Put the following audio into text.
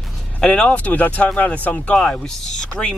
And then afterwards I turned around and some guy was screaming.